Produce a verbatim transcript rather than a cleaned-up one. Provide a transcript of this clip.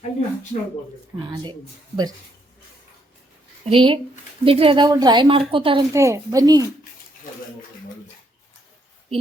ಅಲ್ಲಿ ಹಚ್ಚಿ ನೋಡ್ಬೋದು. ಹಾಂ, ಅದೇ ಬರ್ರಿ ರೀ. ಬಿಡ್ರಿ, ಅದಾವು ಡ್ರೈ ಮಾಡ್ಕೋತಾರಂತೆ, ಬನ್ನಿ.